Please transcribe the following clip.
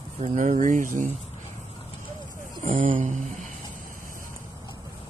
For no reason.